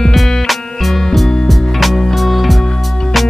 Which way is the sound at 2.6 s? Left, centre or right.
Centre.